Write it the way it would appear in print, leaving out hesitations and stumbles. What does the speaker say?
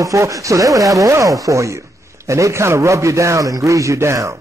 forth. So they would have oil for you. And they'd kind of rub you down and grease you down.